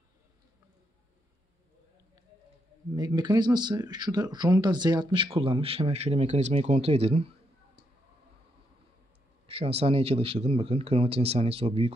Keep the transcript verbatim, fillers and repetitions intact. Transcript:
Me- mekanizması şurada Ronda Z altmış kullanmış. Hemen şöyle mekanizmayı kontrol edelim. Şu an saniye çalıştırdım. Bakın kronometrenin saniyesi o büyük.